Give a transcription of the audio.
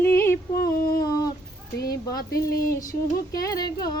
পর, তুই বাঁধলি সুখের।